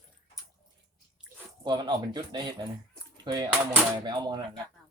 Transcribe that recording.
กลัวมันออกเป็นจุดได้เห็ดนะเนี่ยเคยเอาหมองใดไปเอาหมองนั้นแหละ